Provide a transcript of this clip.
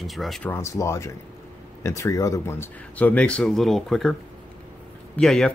Restaurants, lodging, and three other ones. So it makes it a little quicker. Yeah, you have